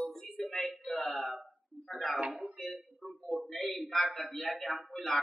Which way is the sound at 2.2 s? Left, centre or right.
Right.